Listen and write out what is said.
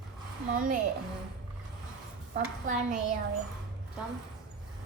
Mummy, પપ્પા નહીં આવે. ચમ?